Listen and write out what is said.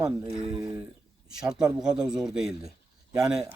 Şartlar bu kadar zor değildi. Yani.